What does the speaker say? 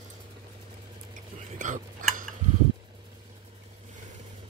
Here we go.